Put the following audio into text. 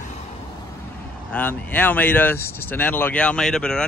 The hour meter is just an analog hour meter, but it